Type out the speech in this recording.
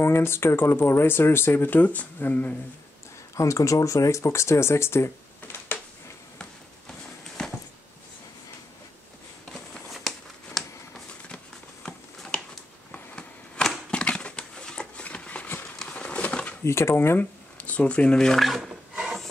Gången ska vi kolla på Razer Sabertooth, en handkontroll för Xbox 360. I kartongen så finner vi en